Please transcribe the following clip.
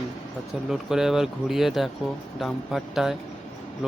পাথর লোড করে এবার ঘুরিয়ে দেখো ডাম্পারটায়।